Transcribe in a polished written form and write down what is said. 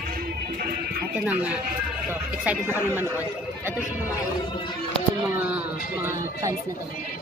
Ito na nga. So, excited na kami manood. Ito yung mga fans na to.